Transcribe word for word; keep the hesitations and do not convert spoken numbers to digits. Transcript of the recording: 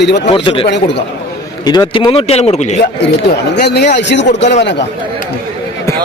ഇരുപത്തിനാല് കൊടുത്തിട്ട്. വേണമെങ്കിൽ കൊടുക്കാം. ഇരുപത്തിമൂന്ന് കിട്ടിയാലും കൊടുക്കില്ലേ? ഇല്ല, ഇരുപത്തി വേണമെങ്കിൽ എന്തെങ്കിലും ഐസ് ചെയ്ത് കൊടുക്കാലോ വേനക്കാം.